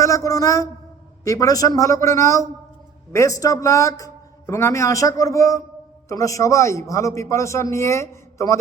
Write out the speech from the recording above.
অবহেলা করো না, প্রিপারেশন ভালো করে নাও। Best of luck. এবং আমি আশা করব তোমরা সবাই ভালো প্রিপারেশান নিয়ে তোমাদের।